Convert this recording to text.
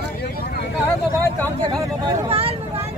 Mobile.